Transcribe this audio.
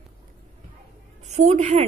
Food.